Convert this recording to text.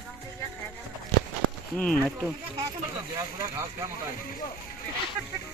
একটু।